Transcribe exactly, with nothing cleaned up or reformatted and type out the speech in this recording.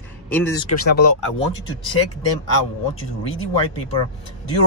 In the description down below. I want you to check them out. I want you to read the white paper, do your